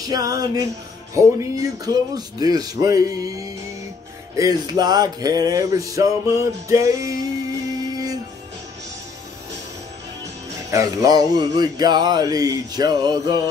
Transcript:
Shining, holding you close this way is like every summer day. As long as we got each other.